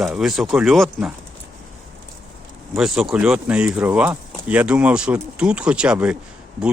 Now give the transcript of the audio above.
Високольотна. Високольотна ігрова. Я думав, що тут хоча б.